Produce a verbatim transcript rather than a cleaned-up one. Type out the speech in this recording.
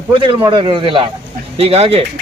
ಪೂಜೆಗಳು ಮಾಡೋರು ಇರೋದಿಲ್ಲ. ಹೀಗಾಗಿ.